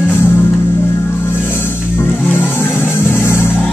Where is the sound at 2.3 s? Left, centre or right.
Left.